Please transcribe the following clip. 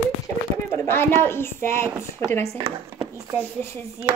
I know what you said. What did I say? You said this is your.